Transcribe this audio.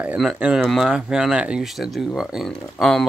In the mafia and that used to do fucking arm.